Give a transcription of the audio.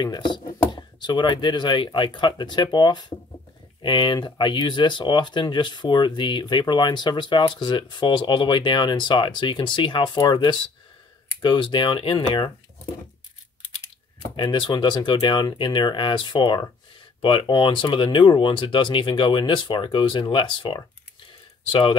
This. So what I did is I cut the tip off, and I use this often just for the Vaporline service valves because it falls all the way down inside. So you can see how far this goes down in there, and this one doesn't go down in there as far. But on some of the newer ones, it doesn't even go in this far. It goes in less far. So